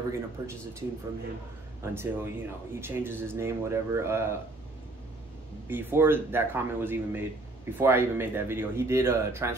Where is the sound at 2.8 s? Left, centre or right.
Centre.